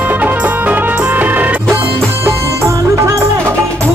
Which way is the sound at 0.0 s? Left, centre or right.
Right.